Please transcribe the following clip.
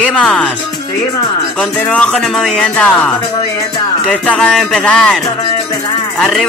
Seguimos. Continuamos con el movimiento. Que esto acaba de empezar. Arriba.